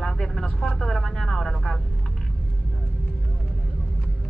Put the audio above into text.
Las 10 menos cuarto de la mañana, hora local.